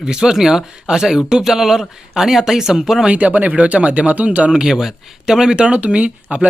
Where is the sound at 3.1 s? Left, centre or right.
Right.